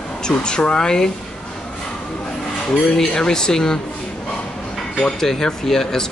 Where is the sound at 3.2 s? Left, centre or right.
Centre.